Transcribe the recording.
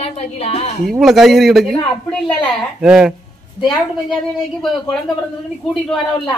இவ்வளவு காய்கறி கிடக்கு. அப்படி இல்லல, தேவடு பஞ்சாயத்து குழந்தை பிறந்திருக்கு, கூட்டிட்டு வரவில்ல.